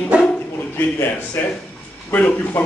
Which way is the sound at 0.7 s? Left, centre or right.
Left.